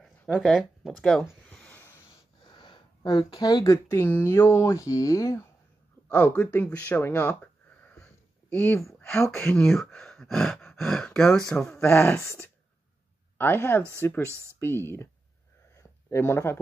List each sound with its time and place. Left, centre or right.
0.4 s speech: centre
2.5 s a sound: left
3.3 s speech: left
3.7 s speech: left
6.0 s speech: left
7.8 s sniff: left
8.5 s speech: centre
8.9 s a sound: centre
9.2 s speech: left
9.6 s speech: centre
12.2 s speech: left
15.7 s a sound: left